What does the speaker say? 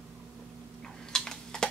(no speech)